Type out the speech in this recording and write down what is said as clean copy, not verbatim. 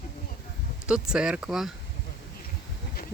То церква.